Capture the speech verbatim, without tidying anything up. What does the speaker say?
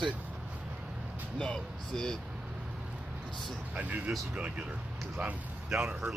Sit. No, sit. Good sit. I knew this was gonna get her because I'm down at her.